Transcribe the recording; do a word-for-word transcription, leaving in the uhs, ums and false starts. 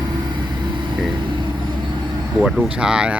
นี่ บวชลูกชายฮะ